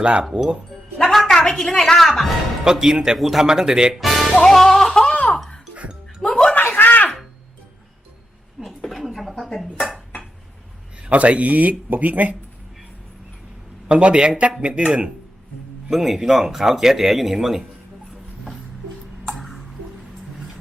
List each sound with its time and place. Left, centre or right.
0.0 s speech: centre
0.3 s speech: centre
1.1 s a woman's voice: centre
2.6 s speech: centre
3.9 s music: centre
6.2 s a sound: centre
6.5 s a sound: left
8.6 s a sound: centre
11.1 s speech: right
13.8 s speech: centre
15.9 s speech: centre
19.3 s a sound: centre